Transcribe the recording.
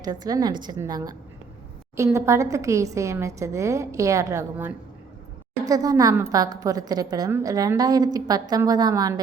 நடிச்சிருந்தாங்க. இந்த படத்துக்கு இசையமைச்சது ஏஆர் ரகுமான். அடுத்ததாக நாம் பார்க்க போகிற திரைப்படம் 2019ஆம் ஆண்டு.